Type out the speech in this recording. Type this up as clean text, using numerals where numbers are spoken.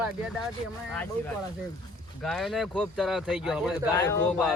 બે દાડાથી હમણાં બહુ પડે છે. ગાયોને ખૂબ તરાવ થઈ ગયો હમણાં, ગાય ખૂબ આવે.